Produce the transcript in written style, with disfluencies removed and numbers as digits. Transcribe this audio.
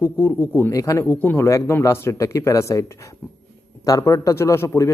কুকুর, উকুন, এখানে উকুন হলো একদম লাস্টেরটা কি প্যারাসাইট। তারপরেরটা চলে আসো পরিবেশ।